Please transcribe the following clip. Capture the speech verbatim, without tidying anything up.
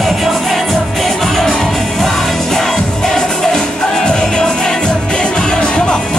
Come on.